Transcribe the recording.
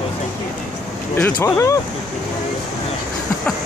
Is it toilet paper?